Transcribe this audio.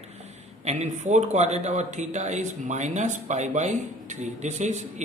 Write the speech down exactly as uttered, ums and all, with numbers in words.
And in fourth quadrant our theta is minus pi by three. This is.